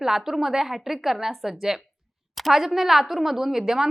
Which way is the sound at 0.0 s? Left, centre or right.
Centre.